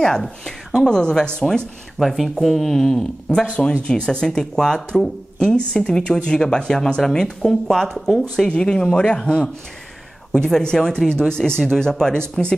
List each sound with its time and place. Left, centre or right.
0.0 s a woman's voice: centre
2.0 s speech: centre